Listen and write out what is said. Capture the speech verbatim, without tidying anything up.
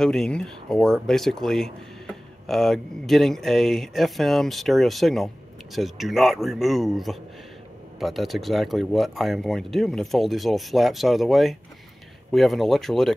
Coding, or basically uh, getting a F M stereo signal. It says do not remove, but that's exactly what I am going to do. I'm gonna fold these little flaps out of the way. We have an electrolytic